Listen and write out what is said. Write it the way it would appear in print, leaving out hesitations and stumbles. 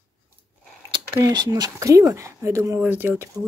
Конечно, немножко криво, но я думаю, у вас сделать получится.